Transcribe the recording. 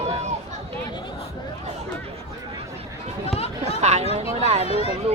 ถ่ายยังไงก็ไม่ได้ดูผมดู